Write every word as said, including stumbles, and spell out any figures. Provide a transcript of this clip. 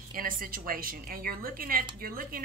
in a situation, and you're looking at you're looking.